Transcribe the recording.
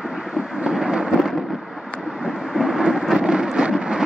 (no speech)